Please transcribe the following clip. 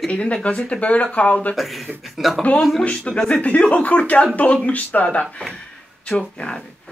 Elinde gazete böyle kaldı. Ne yapmıştınız? Donmuştu, gazeteyi okurken donmuştu adam. Çok yani.